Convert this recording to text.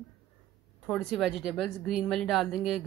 थोड़ी सी vegetables green वाली डाल देंगे।